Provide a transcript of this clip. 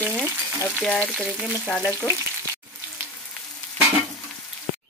हैं। अब तैयार करेंगे मसाला को।